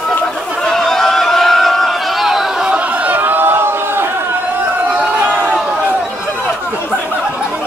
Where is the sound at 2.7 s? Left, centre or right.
Right.